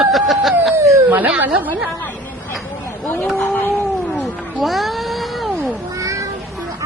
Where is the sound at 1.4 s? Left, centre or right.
Right.